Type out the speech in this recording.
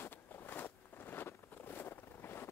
(no speech)